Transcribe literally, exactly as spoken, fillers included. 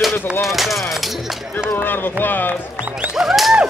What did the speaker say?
Doing this a long time. Give her a round of applause.